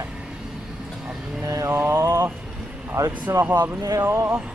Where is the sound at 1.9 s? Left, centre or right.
Right.